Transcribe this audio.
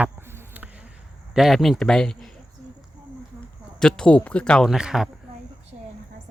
เดี๋ยวแอดมินจะไป จุดธูปคือเก่านะครับ ไลค์ทุกแชร์นะคะ